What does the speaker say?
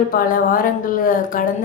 பல வாரங்கள் கடந்து.